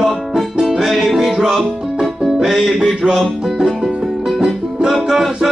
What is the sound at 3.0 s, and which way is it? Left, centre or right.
Music, right.